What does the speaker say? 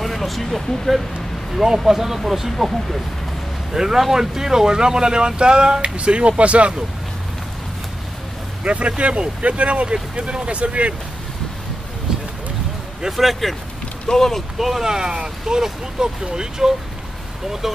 Ponen los 5 hookers y vamos pasando por los 5 hookers. Erramos el tiro o erramos la levantada y seguimos pasando. Refresquemos. ¿Qué tenemos que hacer bien? Refresquen todos los puntos que hemos dicho. Cómo tengo